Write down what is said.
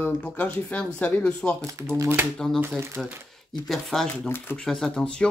Pour quand j'ai faim, vous savez, le soir, parce que bon, moi j'ai tendance à être hyperphage, donc il faut que je fasse attention.